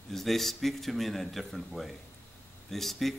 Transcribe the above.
Is they speak to me in a different way. They speak.